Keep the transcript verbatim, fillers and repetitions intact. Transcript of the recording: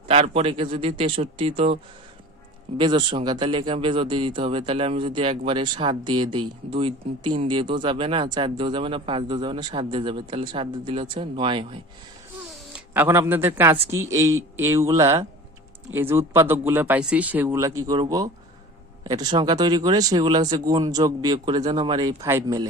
তারপরে একে যদি তেষট্টি তো বেজোড় সংখ্যা, তাহলে এখানে বেজোড় দিয়ে দিতে হবে। তাহলে আমি যদি একবারে সাত দিয়ে দিই, দুই তিন দিয়ে তো যাবে না, চার দিয়েও যাবে না, পাঁচ দিয়েও যাবে না, সাত দিয়ে যাবে। তাহলে সাত দিয়ে দিলে হচ্ছে নয় হয়। এখন আপনাদের কাজ কি, এই এইগুলা এই যে উৎপাদকগুলো পাইছি সেগুলা কি করব, একটা সংখ্যা তৈরি করে সেগুলো হচ্ছে গুণ যোগ বিয়োগ করে যেন আমার এই ফাইভ মেলে।